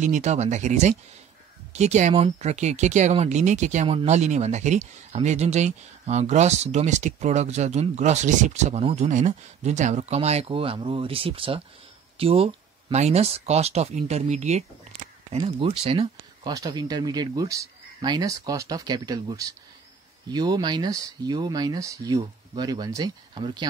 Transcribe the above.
लिने त भन्दाखेरि चाहिँ के के एमाउन्ट र के के एमाउन्ट लिने, के के एमाउन्ट नलिने भन्दाखेरि हामीले जुन चाहिँ gross domestic product छ, जुन ग्रस रिसिप्ट छ भनौँ जुन, होइन, जुन चाहिँ हाम्रो कमाएको हाम्रो रिसिप्ट छ, त्यो minus cost of intermediate, होइन, गुड्स, होइन, cost of intermediate goods minus cost of capital goods, यो माइनस यो माइनस यो गऱ्यो भने चाहिँ हाम्रो के।